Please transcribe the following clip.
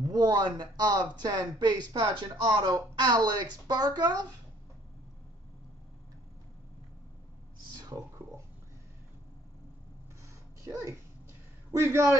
1 of 10 base patch and auto, Alex Barkov. So cool. Okay. We've got